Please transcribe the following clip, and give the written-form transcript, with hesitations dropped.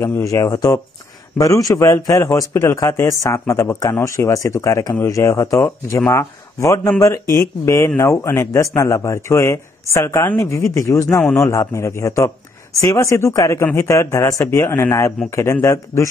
યોજાયો હતો. Bharuch welfare hospital ખાતે સાતમા તબક્કાનો સેવા સેતુ કાર્યક્રમ યોજાયો હતો, જેમાં વોર્ડ નંબર 1, 2, 9 અને 10ના લાભાર્થીઓએ સરકારની વિવિધ યોજનાઓનો લાભ મેળવ્યો હતો. સેવા સેતુ કાર્યક્રમ હેઠળ ધારાસભ્ય અને નાયબ મુખ્ય દંડક.